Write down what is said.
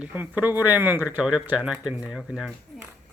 이번 프로그램은 그렇게 어렵지 않았겠네요. 그냥. 네.